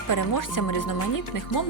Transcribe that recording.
Переможцями різноманітних мовних.